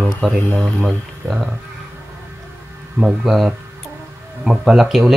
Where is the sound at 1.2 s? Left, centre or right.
Right.